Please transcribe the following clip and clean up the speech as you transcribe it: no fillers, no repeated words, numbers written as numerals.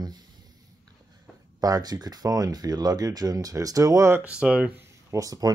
bags you could find for your luggage, and it still works, so what's the point?